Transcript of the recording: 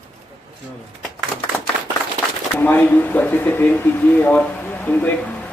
हमारे यूथ को अच्छे से ट्रेन कीजिए और उनको एक।